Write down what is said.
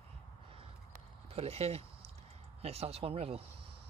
Put it here, and it starts to unravel.